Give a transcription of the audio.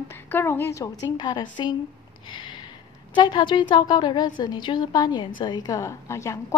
更容易走进他的心。在他最糟糕的日子，你就是扮演着一个阳光。